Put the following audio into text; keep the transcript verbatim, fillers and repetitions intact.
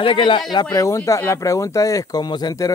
Que la, la pregunta, la pregunta es cómo se enteró.